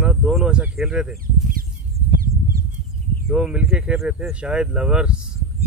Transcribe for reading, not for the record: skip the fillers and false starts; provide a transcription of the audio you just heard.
दोनों ऐसा खेल रहे थे, दो मिलके खेल रहे थे, शायद लवर्स।